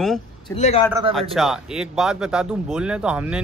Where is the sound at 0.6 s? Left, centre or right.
Centre.